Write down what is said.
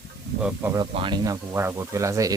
તો આપણે પાણીના ફુવારા ગોઠવેલા છે.